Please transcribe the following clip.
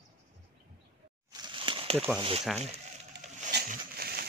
Kết quả buổi sáng này.